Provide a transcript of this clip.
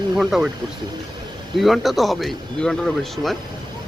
3 ঘন্টা ওয়েট করছি, 2 ঘন্টা তো হবেই, 2 ঘন্টারও বেশি সময়।